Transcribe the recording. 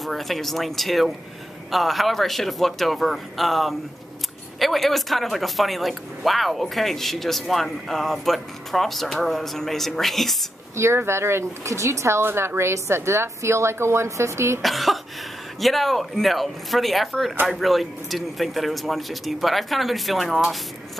I think it was lane 2. However, I should have looked over. It was kind of like a funny, like, wow, okay, she just won. But props to her. That was an amazing race. You're a veteran. Could you tell in that race that did that feel like a 150? You know, no. For the effort, I really didn't think that it was 150, but I've kind of been feeling off.